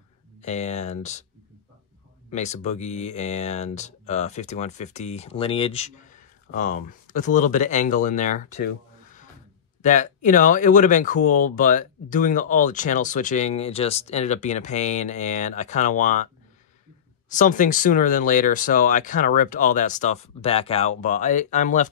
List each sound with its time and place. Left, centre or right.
0.4 s speech: centre
2.3 s speech: centre
17.3 s speech: left